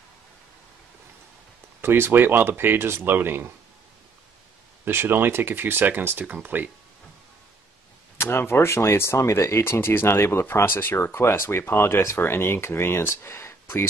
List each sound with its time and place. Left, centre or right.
1.8 s speech: right
4.8 s speech: right
8.2 s speech: left